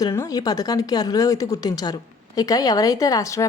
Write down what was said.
ఈ పథకానికి అర్హులుగా అయితే గుర్తించారు. ఇక ఎవరైతే రాష్ట్ర